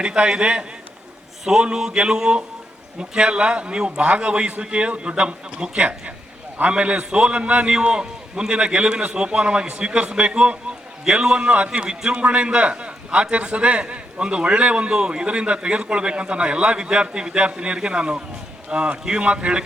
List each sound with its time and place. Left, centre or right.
0.0 s a man's voice: centre
1.5 s a sound: centre
3.0 s a man's voice: centre